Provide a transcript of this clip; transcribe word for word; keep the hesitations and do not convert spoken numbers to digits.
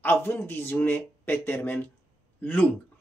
având viziune pe termen lung.